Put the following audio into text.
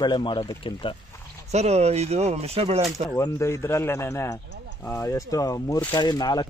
ಬೆಳೆ ಮಾಡೋದಕ್ಕಿಂತ. ಸರ್, ಇದು ಮಿಶ್ರ ಬೆಳೆ ಅಂತ ಒಂದು ಇದರಲ್ಲೇನೆ ಎಷ್ಟು 3 ಕಾಯಿ 4.